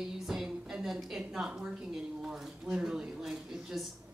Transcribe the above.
Using, and then it not working anymore, literally, like it just.